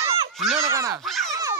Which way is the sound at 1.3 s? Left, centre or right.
Centre.